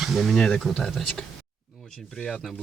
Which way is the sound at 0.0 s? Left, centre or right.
Centre.